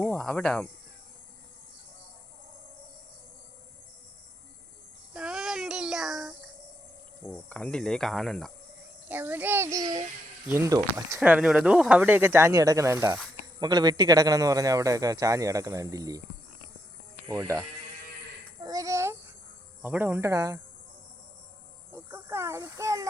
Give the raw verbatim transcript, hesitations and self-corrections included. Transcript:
ഓ അവിടെ. ഞാൻ കണ്ടില്ല. ഓ കണ്ടില്ലേ, കാണണ്ട. എവിടെ? എന്തോ അച്ഛൻ അറിഞ്ഞൂടാ. ദോ അവിടെയൊക്കെ ചാഞ്ഞ് കിടക്കണ മക്കള് വെട്ടി കിടക്കണമെന്ന് പറഞ്ഞാൽ അവിടെയൊക്കെ ചാഞ്ഞ് കിടക്കണ കണ്ടില്ലേ? ഓണ്ടാ. എവിടെ? അവിടെ ഉണ്ടടാ. എനിക്ക് കാണിക്കണ്ട.